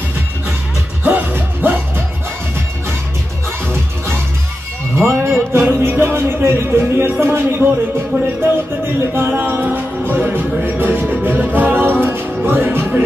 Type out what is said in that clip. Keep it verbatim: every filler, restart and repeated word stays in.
हाय चढ़दी जवानी तेरी चुन्नी असमानी, गोरे मुखड़े ते उत्ते दिल काला, गोरे मुखड़े ते दिल काला।